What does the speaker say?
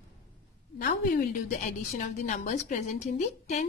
Now we will do the addition of the numbers present in the 10